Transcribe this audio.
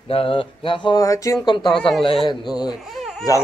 Nơ ngã hoa chiến công to rằng lên rồi.